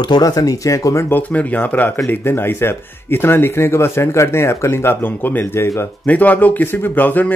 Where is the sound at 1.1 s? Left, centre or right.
Centre.